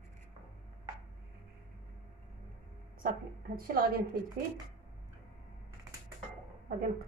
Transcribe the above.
صافي هادشي اللي غادي نحيد فيه. غادي.